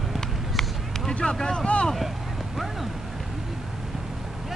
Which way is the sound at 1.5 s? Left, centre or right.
Left.